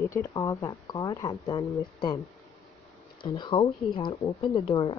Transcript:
All that God had done with them, and how he had opened the door.